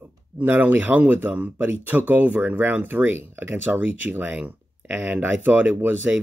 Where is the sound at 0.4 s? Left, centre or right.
Right.